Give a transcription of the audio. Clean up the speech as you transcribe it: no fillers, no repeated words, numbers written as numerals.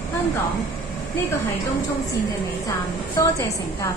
香港，呢個係東涌線嘅尾站，多謝乘搭。